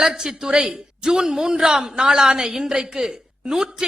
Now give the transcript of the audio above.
வளர்ச்சித்துறை ஜூன் 3ஆம் நாளான இன்றைக்கு 100.